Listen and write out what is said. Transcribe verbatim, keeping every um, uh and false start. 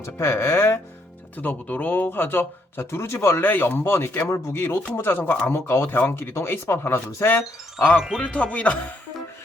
자, 팩. 자, 뜯어보도록 하죠. 자, 두루지벌레, 연번이, 깨물부기, 로토무 자전거, 암흑가오, 대왕끼리동, 에이스번 하나 둘 셋. 아, 고릴타브이나.